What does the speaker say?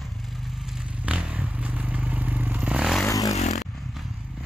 (no speech)